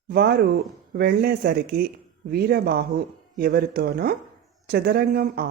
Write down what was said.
వారు వెళ్ళేసరికి వీరబాహు ఎవరితోనో చదరంగం.